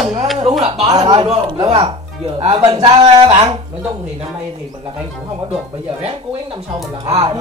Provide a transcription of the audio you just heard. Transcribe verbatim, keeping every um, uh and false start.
Đúng là bỏ là người luôn. Đúng không? À, Bình sao bạn? Nói chung thì năm nay thì mình làm ăn cũng không có được, bây giờ ráng cố gắng năm sau mình làm. À.